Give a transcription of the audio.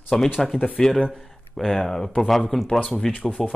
Somente na quinta-feira. É provável que no próximo vídeo que eu for